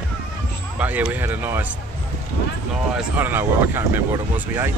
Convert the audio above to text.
But yeah, we had a nice, I don't know, I can't remember what it was we ate.